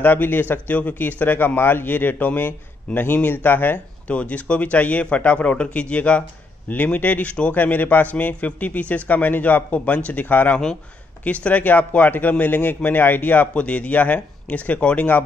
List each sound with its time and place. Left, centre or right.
0.0 s speech: left
4.1 s a man's voice: centre